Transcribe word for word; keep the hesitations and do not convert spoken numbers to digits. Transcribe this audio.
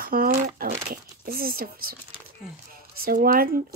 Call it. Okay, this is the first one. So one.